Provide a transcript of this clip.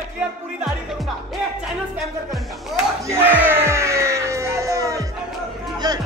Clear पूरी दाढ़ी करूंगा। एक चैनल स्पैम कर करूंगा। ये।